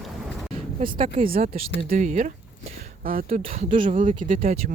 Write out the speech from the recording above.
Ось такий затишний двір. Тут дуже великий дитячий.